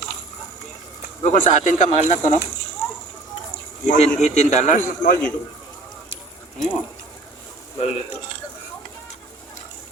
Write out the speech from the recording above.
Pero kung sa atin ka, mahal na to, no? $18. Mahal dito. Oo. Mahal dito.